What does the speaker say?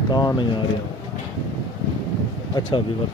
تاں نہیں آ رہیا۔ اچھا ویور۔